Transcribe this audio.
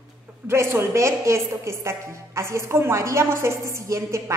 resolver esto que está aquí. Así es como haríamos este siguiente paso.